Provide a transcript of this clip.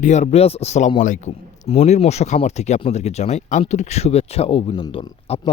Deer ব্রিয়াস, আসসালামু আলাইকুম। মনির মৎস্য খামার থেকে আপনাদেরকে জানাই আন্তরিক শুভেচ্ছা ও অভিনন্দন। আপনারা।